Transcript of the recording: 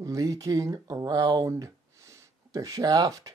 leaking around the shaft.